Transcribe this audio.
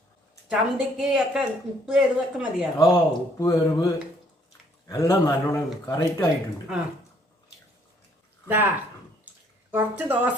ചന്തിക്ക് ഒക്കെ ഉപ്പ് എരിവൊക്കെ മതിയോ? ഓ, ഉപ്പ് എരിവ് എല്ലാം നല്ലോണം കറക്റ്റ് ആയിട്ടുണ്ട്. ആ, ഇതാ കുറച്ച് ദോശ.